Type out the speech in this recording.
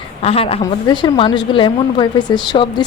আর আমাদের দেশের মানুষগুলো এমন ভয় পাইছে, সব।